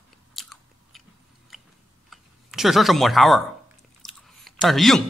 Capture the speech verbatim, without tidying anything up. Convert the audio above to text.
确实是抹茶味儿，但是硬。